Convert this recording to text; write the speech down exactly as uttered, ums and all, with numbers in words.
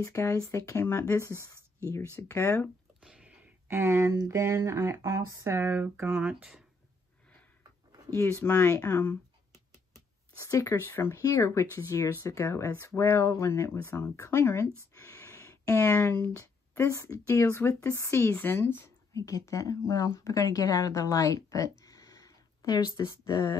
These guys that came out, this is years ago. And then I also got, used my um, stickers from here, which is years ago as well, when it was on clearance. And this deals with the seasons. I get that. Well, we're going to get out of the light, but there's this, the